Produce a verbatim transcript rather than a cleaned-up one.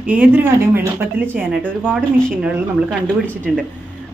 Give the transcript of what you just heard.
ഏതൊരു കാര്യവും എളുപ്പത്തിൽ ചെയ്യാനായിട്ട് ഒരുപാട് മെഷീനുകൾ നമ്മൾ കണ്ടുപിടിച്ചിട്ടുണ്ട്.